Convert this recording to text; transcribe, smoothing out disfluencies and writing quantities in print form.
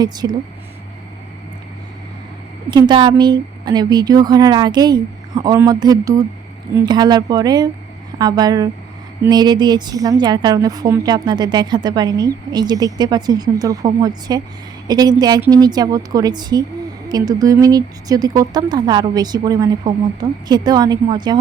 হয়েছিল। কিন্তু আমি মানে ভিডিও করার আগেই ওর মধ্যে দুধ ঢালার পরে আবার নেড়ে দিয়েছিলাম, যার কারণে ফোমটা আপনাদের দেখাতে পারিনি। এই যে দেখতে পাচ্ছেন সুন্দর ফোম হচ্ছে। এটা কিন্তু 1 মিনিট যাবত করেছি, কিন্তু 2 মিনিট যদি করতাম তাহলে আরও বেশি পরিমাণে ফোম হতো। খেতেও অনেক মজা।